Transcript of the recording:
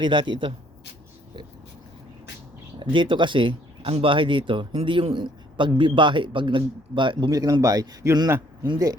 Dati ito. Dito kasi, ang bahay dito, hindi yung pag bahay, pag bumili ka ng bahay, yun na. Hindi.